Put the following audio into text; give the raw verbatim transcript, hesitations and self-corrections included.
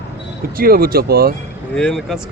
కుర్చీలో కూర్చోపో. ఏంది?